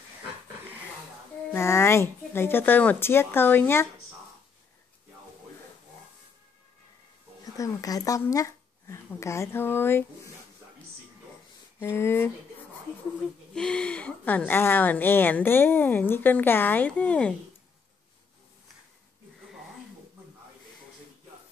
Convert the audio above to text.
Này, lấy cho tôi một chiếc thôi nhá. Cho tôi một cái tăm nhá. Một cái thôi. Ừ. Ẩn à ẩn ẻn thế, như con gái thế.